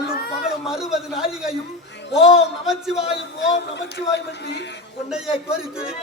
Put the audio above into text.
பகலும் 60 நாழிகையும் ஓம் நமச்சிவாயம் ஓம் நமச்சிவாயம் என்று உன்னையே கோரி துதி.